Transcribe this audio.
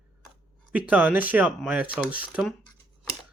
Bir tane şey yapmaya çalıştım.